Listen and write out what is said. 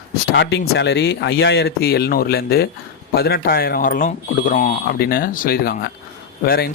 Starting salary 5700லேருந்து 18,000 வரலும் கொடுக்குறோம் அப்படின்னு சொல்லியிருக்காங்க. வேறு.